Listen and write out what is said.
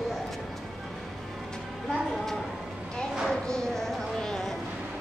ママ。